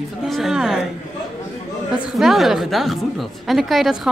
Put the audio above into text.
Daar zijn wij. Wat geweldig. Hebben we daar gevoetbald. En dan kan je dat gewoon.